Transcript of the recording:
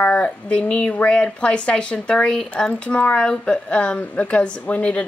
The new red PlayStation 3 tomorrow, but because we needed